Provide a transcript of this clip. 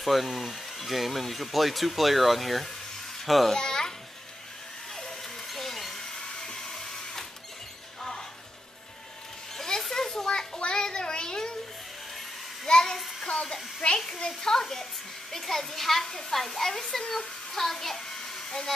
Fun game, and you can play two-player on here. Huh. Yeah. You can. This is one of the rings that is called Break the Targets, because you have to find every single target and